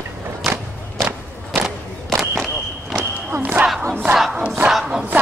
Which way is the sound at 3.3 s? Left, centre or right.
Right.